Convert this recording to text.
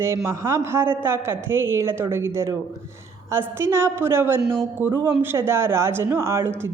ಮಹಾಭಾರತ ಕಥೆ ಹೇಳತೊಡಗಿದರು. ಹಸ್ತಿನಾಪುರವನ್ನು ಕುರುವಂಶದ ರಾಜನು ಆಳುತ್ತಿದ್ದನು.